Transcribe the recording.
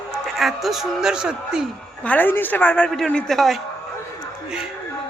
এত সুন্দর সত্যি, ভালো জিনিসটা বারবার ভিডিও নিতে হয়।